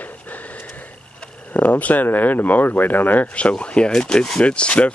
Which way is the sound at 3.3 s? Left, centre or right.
Left.